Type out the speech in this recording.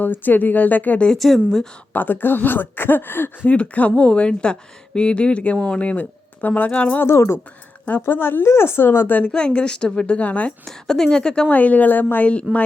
ചെടികളുടെയൊക്കെ ഇടയിൽ ചെന്ന് പതുക്കെ പതുക്കെ എടുക്കാൻ പോവേണ്ട, വീഡിയോ പിടിക്കാൻ പോകണേണ്. നമ്മളെ കാണുമ്പോൾ അത് ഓടും. അപ്പോൾ നല്ല രസമാണ് അത്, എനിക്ക് ഭയങ്കര ഇഷ്ടപ്പെട്ടു കാണാൻ. അപ്പം നിങ്ങൾക്കൊക്കെ മയിലുകൾ.